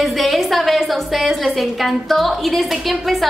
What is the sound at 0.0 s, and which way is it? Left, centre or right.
A woman's voice, centre.